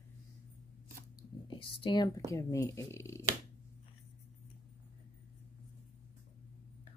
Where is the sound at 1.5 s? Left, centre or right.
Centre.